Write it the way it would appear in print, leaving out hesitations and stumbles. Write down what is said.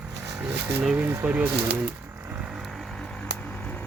एक नवीन प्रयोग म्हणून.